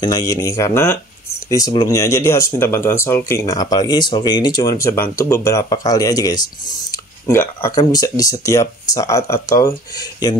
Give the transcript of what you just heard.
Lagi nih, karena di sebelumnya aja dia harus minta bantuan Soul King. Nah, apalagi Soul King ini cuma bisa bantu beberapa kali aja guys, nggak akan bisa di setiap saat atau yang.